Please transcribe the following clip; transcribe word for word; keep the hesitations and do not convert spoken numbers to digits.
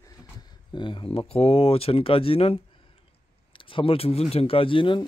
예, 아마 그 전까지는, 삼월 중순 전까지는.